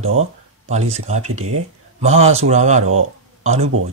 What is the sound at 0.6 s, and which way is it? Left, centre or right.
Speech, centre.